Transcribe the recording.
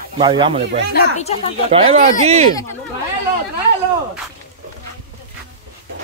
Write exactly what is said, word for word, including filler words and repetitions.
Va, digámosle pues. La picha está... ¡Tráelo aquí! ¡Tráelo, tráelo!